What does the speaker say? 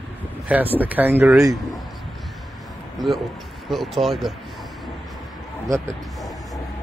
Past the kangaroo, little tiger, leopard.